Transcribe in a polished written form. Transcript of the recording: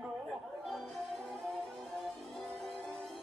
거예요?